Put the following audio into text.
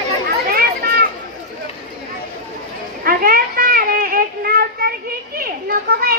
अगे पारे, एक नाव तर घे की. नको बाई.